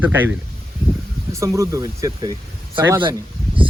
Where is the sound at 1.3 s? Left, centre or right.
Centre.